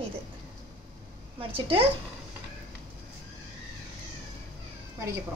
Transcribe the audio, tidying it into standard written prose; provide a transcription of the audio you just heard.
இது மடிச்சுட்டு மடிக்க போகிறோம்.